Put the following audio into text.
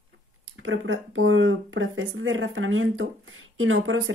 Por procesos de razonamiento y no por observación.